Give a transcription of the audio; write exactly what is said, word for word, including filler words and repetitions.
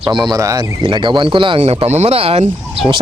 Pamamaraan. Ginagawan ko lang ng pamamaraan kung